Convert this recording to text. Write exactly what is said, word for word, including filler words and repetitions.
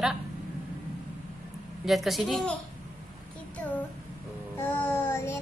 Lihat ke sini. Ini nih. Gitu. Tuh, lihat.